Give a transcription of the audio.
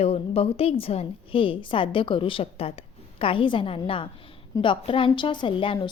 बहुतेक जण हे साध्य करू शकतात. काही जणांना डॉक्टरांच्या सल्ल्यानुसार.